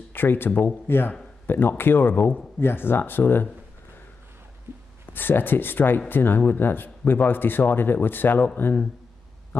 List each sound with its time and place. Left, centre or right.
0.1 s speech: left
5.0 s speech: left